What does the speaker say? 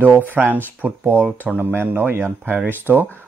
De France Football Tournament-o ian Paris-o